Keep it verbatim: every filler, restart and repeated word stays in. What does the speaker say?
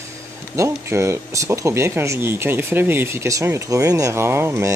Donc, euh, c'est pas trop bien. Quand, j'ai, quand il a fait la vérification, il a trouvé une erreur, mais.